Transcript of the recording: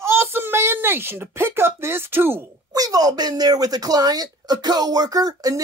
Awesome Man Nation to pick up this tool. We've all been there with a client, a coworker, a